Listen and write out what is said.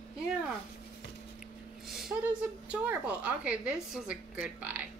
Yeah. That is adorable. Okay, this was a good buy.